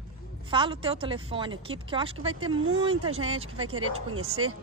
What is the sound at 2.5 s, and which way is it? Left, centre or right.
Speech, right.